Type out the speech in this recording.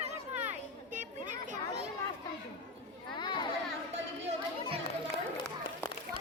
হাততালি দিয়ে ওদের উৎসাহিত করো।